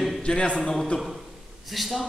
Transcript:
Джени, аз съм много тъп. Защо?